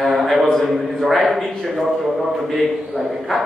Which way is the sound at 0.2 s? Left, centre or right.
Centre.